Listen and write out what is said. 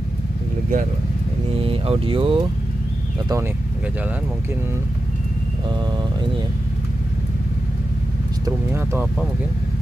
Gelegar. Ini audio nggak tahu nih, nggak jalan mungkin ini ya, strumnya atau apa mungkin.